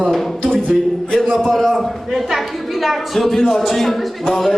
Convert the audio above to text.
Tu widzę jedna para. Tak, jubilaci. Jubilaci, dalej.